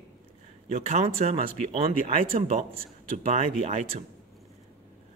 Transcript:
Your counter must be on the item box to buy the item.